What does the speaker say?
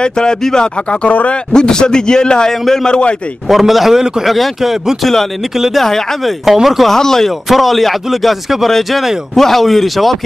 Talaabiiba hakarore gudusadi jeelahay meel mar waaytay. War madaxweyne ku-xigeenka ee Puntland ninka la dhahay Camey oo markuu hadlayo Faroole iyo Cabdulla Gaas iska bareejeynayo, waxa uu yidhi shabaabkii.